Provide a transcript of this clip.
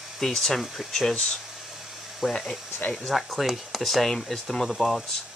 These temperatures were exactly the same as the motherboards.